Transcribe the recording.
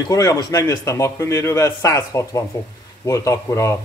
Amikor olyan most megnéztem maghőmérővel, 160 fok volt akkor a